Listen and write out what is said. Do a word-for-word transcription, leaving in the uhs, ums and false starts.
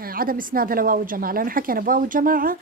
عدم إسنادها لواو الجماعة، لأنه حكينا بواو الجماعة.